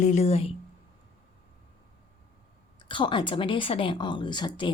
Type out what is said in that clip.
เรื่อยๆ เขาอาจจะไม่ได้แสดงออกหรือชัดเจน